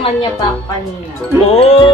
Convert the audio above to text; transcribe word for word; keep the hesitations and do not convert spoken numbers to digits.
Niya pa ako kanina. Oh!